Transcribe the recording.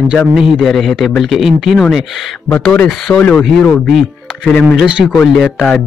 अंजाम नहीं दे रहे थे, बल्कि इन तीनों ने बतौर सोलो हीरो भी फिल्म इंडस्ट्री को लेता।